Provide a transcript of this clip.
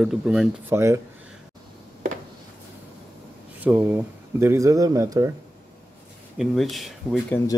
To prevent fire. So there is other method in which we can